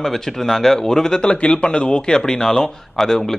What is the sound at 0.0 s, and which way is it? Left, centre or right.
Speech, centre.